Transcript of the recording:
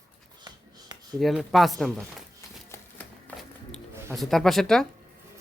সিরিয়ালের 5 নাম্বার। আচ্ছা, তার পাশেরটা?